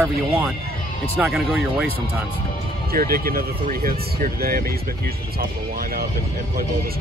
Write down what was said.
You want. It's not going to go your way sometimes. Jared Dickey, another 3 hits here today. I mean, he's been huge at the top of the lineup and played well this